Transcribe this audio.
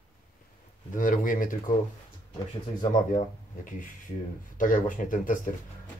Denerwuje mnie tylko, jak się coś zamawia, jakiś, tak jak właśnie ten tester.